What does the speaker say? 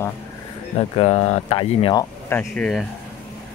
那个打疫苗，但是。